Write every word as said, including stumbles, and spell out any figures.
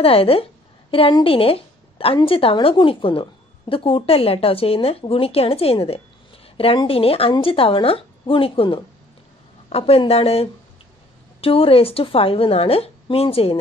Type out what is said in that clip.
അതായത് രണ്ടിനെ അഞ്ച് തവണ ഗുണിക്കുന്നു. ഇത് കൂട്ടല്ല കേട്ടോ ചെയ്യുന്ന, ഗുണിക്കാണ് ചെയ്യുന്നത്. രണ്ടിനെ അഞ്ച് തവണ ഗുണിക്കുന്നു. അപ്പോൾ എന്താണ്? To raise to five എന്നാണ് മീൻ ചെയ്യുന്നത്.